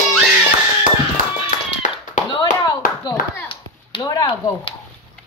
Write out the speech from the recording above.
Blow it out. Go. Blow it out. Go.